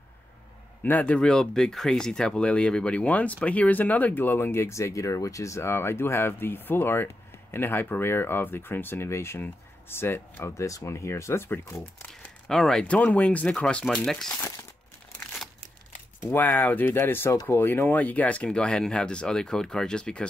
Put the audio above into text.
Not the real big crazy Tapu Lele everybody wants, but here is another Alolan Exeggutor, which is, I do have the full art and the hyper rare of the Crimson Invasion set of this one here. So that's pretty cool. All right, Dawn Wings Necrozma next. Wow, dude, that is so cool. You know what? You guys can go ahead and have this other code card just because